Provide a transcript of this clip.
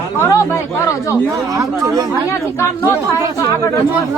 કરો ભાઈ, કરો. જો અહીંયાથી કામ ન થાય તો આગળ રજૂઆત.